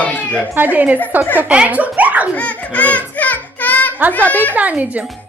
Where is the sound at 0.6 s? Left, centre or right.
Right.